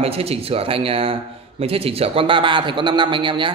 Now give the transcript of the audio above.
Mình sẽ chỉnh sửa con 33 thành con 55 anh em nhé.